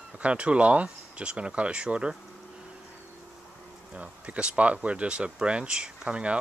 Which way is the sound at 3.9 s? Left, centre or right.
Right.